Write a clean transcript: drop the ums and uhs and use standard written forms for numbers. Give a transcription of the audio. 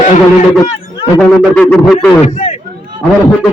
11 নম্বর ফেরদৌস। আবার।